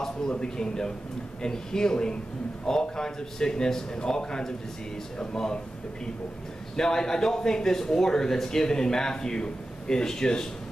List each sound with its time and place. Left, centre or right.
0.4 s speech: centre
6.8 s speech: centre